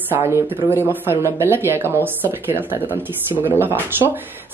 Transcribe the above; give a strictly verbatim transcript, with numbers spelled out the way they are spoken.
Sani. Proveremo a fare una bella piega mossa, perché in realtà è da tantissimo che non la faccio.